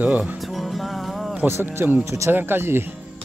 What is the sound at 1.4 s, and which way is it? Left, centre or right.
Speech, right.